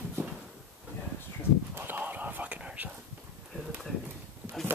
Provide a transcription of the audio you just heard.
Yeah, it's true. Hold on, hold on, I fucking heard something. There's a teddy.